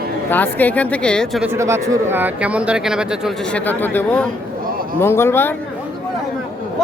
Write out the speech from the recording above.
তা আজকে এখান থেকে ছোট ছোট বাছুর কেমন দরে কেনাবেচা চলছে সে তথ্য দেবো। মঙ্গলবার।